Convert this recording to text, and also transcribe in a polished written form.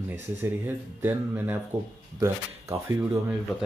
Necessary है। Then मैंने आपको काफ़ी वीडियो में भी बताया।